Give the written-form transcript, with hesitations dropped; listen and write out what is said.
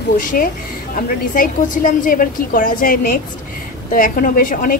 বসে আমরা ডিসাইড করছিলাম যে এবার কি করা যায় নেক্সট। তো এখনও বেশ অনেক।